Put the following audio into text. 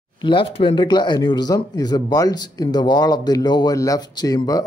Left ventricular aneurysm is a bulge in the wall of the lower left chamber